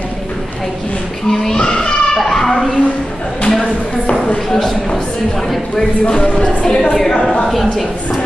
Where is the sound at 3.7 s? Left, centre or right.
Left.